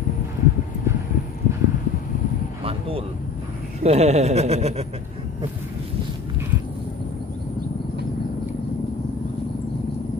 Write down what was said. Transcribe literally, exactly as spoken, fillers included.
Mantul.